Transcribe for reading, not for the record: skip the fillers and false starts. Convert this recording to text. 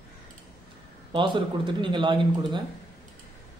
Password கொடுத்துட்டு நீங்கள் login கொடுங்க.